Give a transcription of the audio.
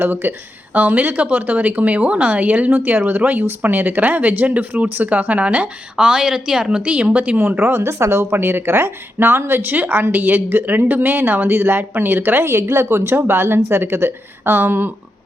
அளவுக்கு. மில்கை பொறுத்த வரைக்குமேவும் நான் 760 ரூபா யூஸ் பண்ணியிருக்கிறேன். வெஜ் அண்டு ஃப்ரூட்ஸுக்காக நான் 1683 ரூபா வந்து செலவு பண்ணியிருக்கிறேன். Non veg and egg ரெண்டுமே நான் வந்து இதில் ஆட் பண்ணியிருக்கிறேன். எக்கில் கொஞ்சம் பேலன்ஸ் இருக்குது.